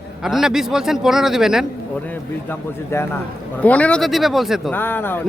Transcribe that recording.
আপনি না 20 বলছেন, 15 দিবে নেন। ওনে 20 দাম বলছি, দেয় না। 15 তো দিবে বলছে তো। না না।